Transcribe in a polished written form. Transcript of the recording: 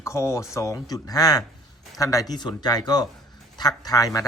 คอ 2.5 ท่านใดที่สนใจก็ทักทายมา